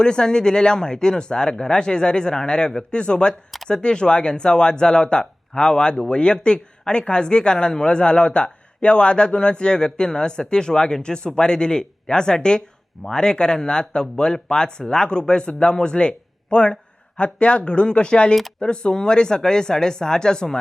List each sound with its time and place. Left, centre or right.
0.0 s speech: left